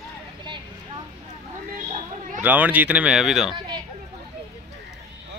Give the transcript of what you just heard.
रावण जीतने में है अभी तो।